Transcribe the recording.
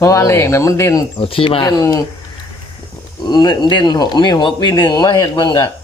เพราะว่าเลขน่ะมันเด่น เอาที่มา เด่นหกมีหกมีหนึ่งมาเฮ็ดเบิ่งกะ